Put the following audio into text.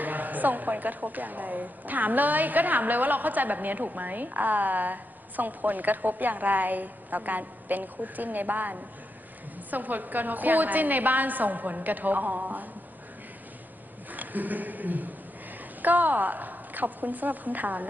ส่งผลกระทบอย่างไร ถามเลยก็ถามเลยว่าเราเข้าใจแบบนี้ถูกไหม ส่งผลกระทบอย่างไรต่อการเป็นคู่จิ้นในบ้าน ส่งผลกระทบอย่างไร คู่จิ้นในบ้านส่งผลกระทบ อ๋อ ก็ขอบคุณสำหรับคำถาม